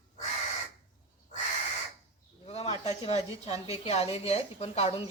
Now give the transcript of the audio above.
बघा माटाची भाजी छानपैकी आलेली आहे, ती पण काढून.